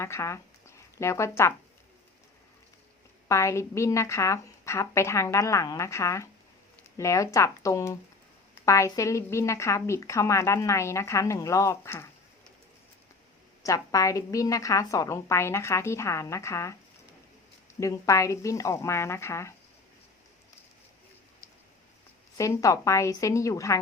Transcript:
นะคะ แล้วก็จับ ปลายริบบิ้นนะคะ พับไปทางด้านหลังนะคะ แล้วจับตรง ปลายเส้นริบบิ้นนะคะ บิดเข้ามาด้านในนะคะหนึ่งรอบค่ะ จับปลายริบบิ้นนะคะ สอดลงไปนะคะที่ฐานนะคะ ดึงปลายริบบิ้นออกมานะคะ เส้นต่อไปเส้นที่อยู่ทาง